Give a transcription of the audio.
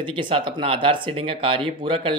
के साथ अपना आधार सीडिंग का कार्य पूरा कर।